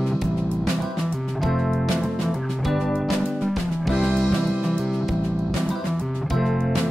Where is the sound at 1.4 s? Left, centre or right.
Centre.